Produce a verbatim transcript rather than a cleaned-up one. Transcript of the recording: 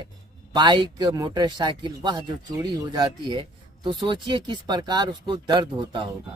Bike, motorcycle वह जो चोरी हो जाती है तो सोचिए किस प्रकार उसको दर्द होता होगा।